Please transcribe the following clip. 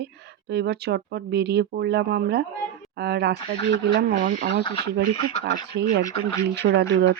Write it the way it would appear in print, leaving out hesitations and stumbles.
তো এবার চটপট বেরিয়ে পড়লাম আমরা। রাস্তা দিয়ে গেলাম। আমার পিসির বাড়ি খুব কাছেই, একদম ঢিলছোড়া দূরত্ব।